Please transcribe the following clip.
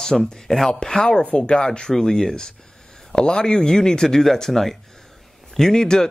And how powerful God truly is. A lot of you, you need to do that tonight. You need to